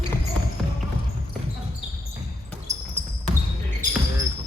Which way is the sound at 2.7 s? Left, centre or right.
Right.